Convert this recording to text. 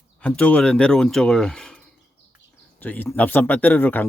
한쪽으로 내려온 쪽을 납산 배터리로 간.